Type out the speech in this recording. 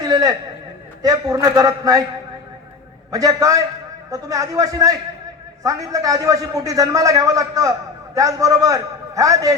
दिलेले आहेत ते पूर्ण करत नाहीत. म्हणजे काय, तर तुम्ही आदिवासी नाही. सांगितलं की आदिवासी पोटी जन्माला घ्यावं लागतं. त्याचबरोबर ह्या देश.